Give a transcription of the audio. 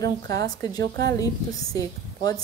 casca de eucalipto seca. Pode